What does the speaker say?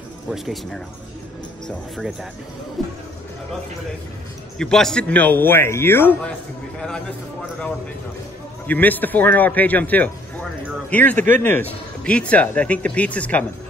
Worst case scenario. So forget that. I busted an ASICS. You busted? No way. You? Last week, and I missed a $400 pay jump. You missed the $400 pay jump too. €400. Here's the good news. Pizza. I think the pizza's coming.